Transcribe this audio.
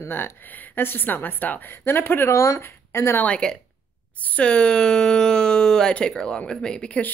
That. That's just not my style. Then I put it on and then I like it. So I take her along with me because